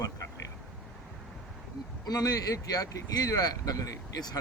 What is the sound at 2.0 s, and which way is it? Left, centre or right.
Speech, left.